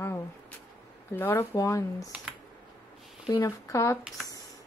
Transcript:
Wow, a lot of wands. Queen of Cups.